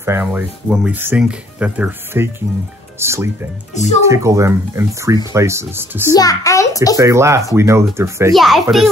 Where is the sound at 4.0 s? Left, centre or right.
Centre.